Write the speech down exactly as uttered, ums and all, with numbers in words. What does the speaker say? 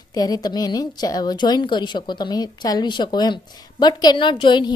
ત્યારે તમે એને જોઈન કરી શકો, તમે ચાલવી શકો એમ. But can not join.